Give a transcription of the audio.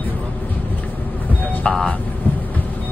8。